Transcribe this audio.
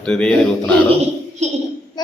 ఇదే తిరుగుతున్నాడు.